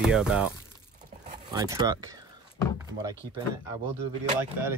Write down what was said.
Video about my truck and what I keep in it. I will do a video like that.